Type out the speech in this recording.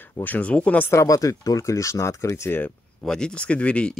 В общем, звук у нас срабатывает только лишь на открытие водительской двери.